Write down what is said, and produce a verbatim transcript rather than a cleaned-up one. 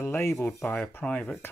Labeled by a private.